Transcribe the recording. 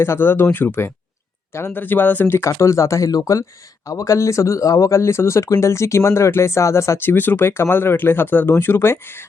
7200 रुपये. त्यानंतरची बाजार समिती काटोल जात आहे लोकल. आवक आलेली 67 क्विंटलची. किमान दर भेटले 6720 रुपये, कमाल दर भेटले 7200 रुपये.